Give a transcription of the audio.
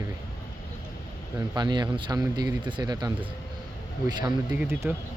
পানি এখন সামনের দিকে দিতেছে, এটা টানতেছে, ওই সামনের দিকে দিত।